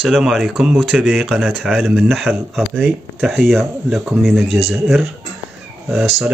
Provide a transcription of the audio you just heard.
السلام عليكم متابعي قناة عالم النحل أبي، تحية لكم من الجزائر. الصلاة.